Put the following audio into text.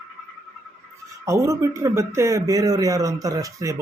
ಅವರು ಬಿಟ್ಟರೆ ಮತ್ತೆ ಬೇರೆಯವ್ರು ಯಾರು ಅಂತಾರಾಷ್ಟ್ರೀಯ.